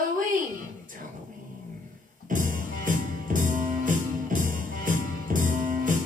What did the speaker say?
Halloween. It's Halloween.